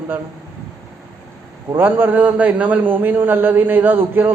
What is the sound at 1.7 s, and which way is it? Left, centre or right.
A man's voice, right.